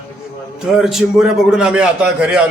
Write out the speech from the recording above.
तर चिंबोऱ्या पकडून आम्ही आता घरी आलो.